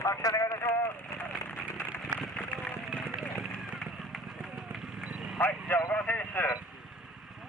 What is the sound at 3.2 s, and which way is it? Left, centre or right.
Run, right.